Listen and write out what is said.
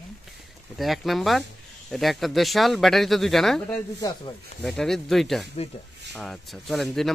এটা এক নাম্বার, এটা একটা দেশাল। ব্যাটারি তো দুইটা না? ব্যাটারি দুইটা আছে ভাই। ব্যাটারি দুইটা। দুইটা। আচ্ছা চলেন দুই।